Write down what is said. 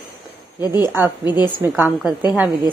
यदि आप विदेश में काम करते हैं, विदेश।